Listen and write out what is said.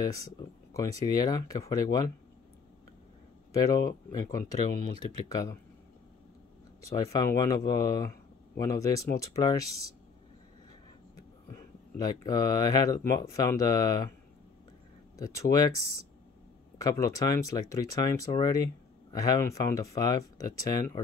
Coincidiera, que fuera igual, pero encontré un multiplicado. So I found one of these multipliers. Like I had found the 2x a couple of times, like 3 times already. I haven't found the 5, the 10, or